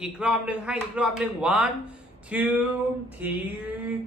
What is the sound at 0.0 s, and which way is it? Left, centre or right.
A man's voice, centre.